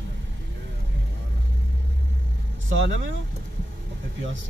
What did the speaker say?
سالمه؟ پیاز.